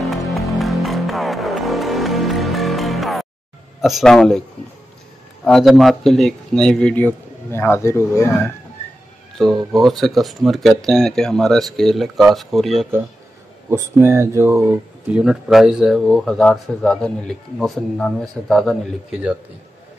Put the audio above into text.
अस्सलाम वालेकुम। आज हम आपके लिए एक नई वीडियो में हाजिर हुए हैं। तो बहुत से कस्टमर कहते हैं कि हमारा स्केल है कास कोरिया का, उसमें जो यूनिट प्राइस है वो 1000 से ज़्यादा नहीं लिखी, 999 से ज़्यादा नहीं लिखी जाती।